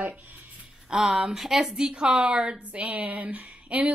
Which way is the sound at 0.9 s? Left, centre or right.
Centre.